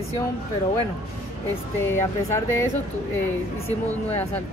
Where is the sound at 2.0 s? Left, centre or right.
Centre.